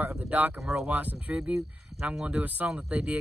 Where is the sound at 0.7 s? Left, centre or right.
Centre.